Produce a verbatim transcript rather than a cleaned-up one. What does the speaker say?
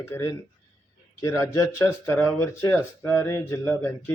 करेन की राज्याच्या स्तरावरचे असणारे जिल्हा बँके.